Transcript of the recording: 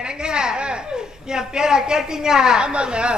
என்னங்க என் பேரா கேட்டீங்க? ஆமாங்க.